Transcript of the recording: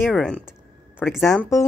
Parent. For example,